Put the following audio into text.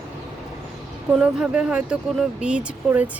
কোনোভাবে হয়তো কোনো বীজ পড়েছে।